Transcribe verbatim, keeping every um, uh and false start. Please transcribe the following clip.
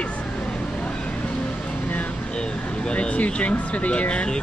Yeah. Yeah, you got two drinks for the year.